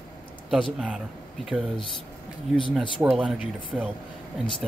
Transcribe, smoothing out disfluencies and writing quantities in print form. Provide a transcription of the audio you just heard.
Doesn't matter because using that swirl energy to fill instead.